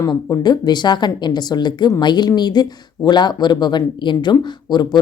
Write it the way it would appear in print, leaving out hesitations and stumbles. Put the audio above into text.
உண்டு. விசாகன் என்ற சொல்லுக்கு மயில் மீது உலா வருபவன் என்றும் ஒரு